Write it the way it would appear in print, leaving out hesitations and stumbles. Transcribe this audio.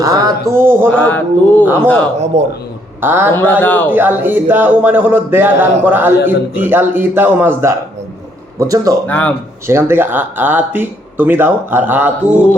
আতু হলো আমর। আমর। আতা ইউতি আল ইতা মানে হলো দেয়া, দান করা। আল ইতি আল ইতা ও মাসদার, বুঝছেন তো? নাম। সেখান থেকে আতি তুমি দাও, আর আতু।